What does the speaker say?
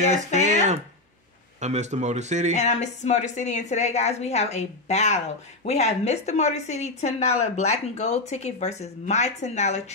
Fam. I'm Mr. Motor City. And I'm Mrs. Motor City. And today, guys, we have a battle. We have Mr. Motor City $10 black and gold ticket versus my $10.